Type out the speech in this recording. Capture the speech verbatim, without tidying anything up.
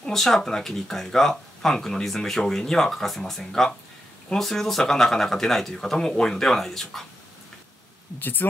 このシャープな切り替えがファンクのリズム表現には欠かせませんが、この鋭さがなかなか出ないという方も多いのではないでしょうか。実。